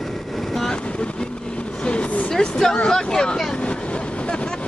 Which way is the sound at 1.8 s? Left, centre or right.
Left.